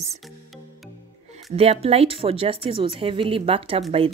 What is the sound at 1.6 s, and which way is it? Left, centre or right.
Speech, right.